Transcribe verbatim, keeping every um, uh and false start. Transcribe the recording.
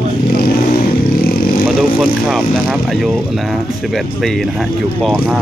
มาดูคนขับนะครับ อายุนะฮะสิบเอ็ด ปีนะฮะอยู่ป .ห้า